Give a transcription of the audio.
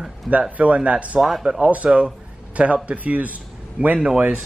that fill in that slot, but also to help diffuse wind noise.